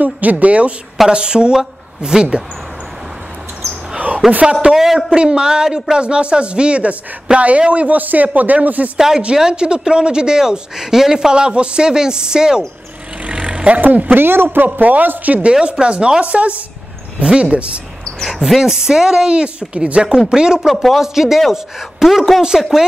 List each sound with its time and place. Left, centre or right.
0.0 s a man's voice: right; by 2.4 s centre
4.5 s a man's voice: centre; by 8.9 s right
8.9 s speech: centre
13.2 s vehicle: right
13.7 s a man's voice: right
14.1 s a man's voice: right
15.8 s a man's voice: centre
18.2 s speech: centre
20.6 s speech: centre